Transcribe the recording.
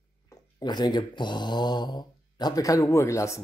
Und ich denke, boah, da hat mir keine Ruhe gelassen.